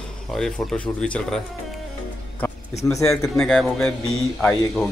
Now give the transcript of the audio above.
और ये फ़ोटोशूट भी चल रहा है। इसमें से यार कितने गायब हो गए, BI एक हो।